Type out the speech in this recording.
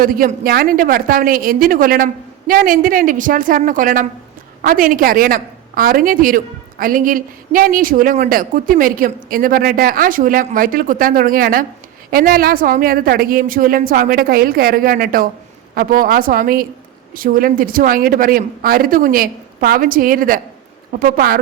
ചോദിക്കും, ഞാൻ എന്റെ ഭർത്താവിനെ എന്തിനു കൊല്ലണം? ഞാൻ എന്തിനാ എന്റെ വിശാൽ സാറിനെ കൊല്ലണം? അതെനിക്കറിയണം, അറിഞ്ഞേ തീരൂ, അല്ലെങ്കിൽ ഞാൻ ഈ ശൂലം കൊണ്ട് കുത്തി മരിക്കും എന്ന് പറഞ്ഞിട്ട് ആ ശൂലം വയറ്റിൽ കുത്താൻ തുടങ്ങുകയാണ്. എന്നാൽ ആ സ്വാമി അത് തടയുകയും ശൂലം സ്വാമിയുടെ കയ്യിൽ കയറുകയാണ് കേട്ടോ. അപ്പോൾ ആ സ്വാമി ശൂലം തിരിച്ചു വാങ്ങിയിട്ട് പറയും, അരുത് കുഞ്ഞെ, പാപം ചെയ്യരുത്. അപ്പോൾ.